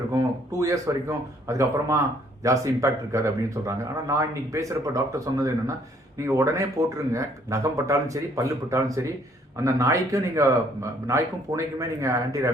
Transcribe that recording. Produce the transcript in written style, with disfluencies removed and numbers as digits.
இருக்கும் 2 இயர்ஸ் வரைக்கும், அதுக்கப்புறமா ஜாஸ்தி இம்பாக்ட் இருக்காது அப்படின்னு சொல்கிறாங்க. ஆனால் நான் இன்னைக்கு பேசுகிறப்ப டாக்டர் சொன்னது என்னென்னா, நீங்கள் உடனே போட்டுருங்க, நகம் பட்டாலும் சரி பல்லு பட்டாலும் சரி, அந்த நாய்க்கும் நீங்கள் நாய்க்கும் பூனைக்குமே நீங்கள் ஆன்டி.